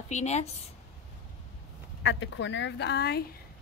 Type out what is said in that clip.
Puffiness at the corner of the eye.